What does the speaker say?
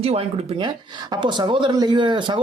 வாங்கி கொடுப்பீங்க. அப்போ சகோதர.